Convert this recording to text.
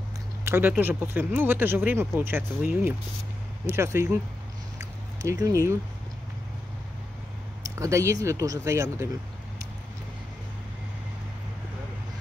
Когда тоже после, ну, в это же время, получается, в июне. Сейчас июль. Июнь, июль. Когда ездили тоже за ягодами.